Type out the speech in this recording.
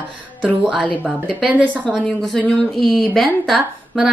Through Alibaba. Depende sa kung ano yung gusto nyong ibenta.